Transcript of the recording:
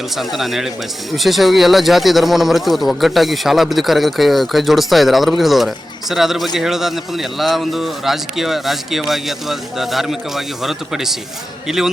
ಕೆಲಸ ಅಂತ ನಾನು ಹೇಳಕ್ಕೆ ಬಯಸ್ತೀನಿ. ವಿಶೇಷವಾಗಿ ಎಲ್ಲ ಜಾತಿ ಧರ್ಮವನ್ನು ಮರೆತು ಇವತ್ತು ಒಗ್ಗಟ್ಟಾಗಿ ಶಾಲಾ ಅಭಿವೃದ್ಧಿ ಕಾರ್ಯಕ್ಕೆ ಕೈ ಕೈ ಜೋಡಿಸ್ತಾ ಇದ್ದಾರೆ. ಅದ್ರ ಬಗ್ಗೆ ಹೇಳಿದಾರೆ. ಸರ್, ಅದ್ರ ಬಗ್ಗೆ ಹೇಳೋದಾದ್ನಪ್ಪ ಅಂದ್ರೆ ಎಲ್ಲ ಒಂದು ರಾಜಕೀಯವಾಗಿ ಅಥವಾ ಧಾರ್ಮಿಕವಾಗಿ ಹೊರತುಪಡಿಸಿ ಇಲ್ಲಿ ಒಂದು.